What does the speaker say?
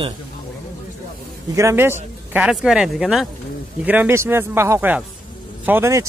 25 koreyskiy variant ekan, a? 25 million so'm baho qo'yapsiz. Savdo necha?